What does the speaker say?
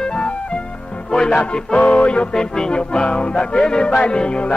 Foi lá se foi o tempinho bom daquele bailinho lá.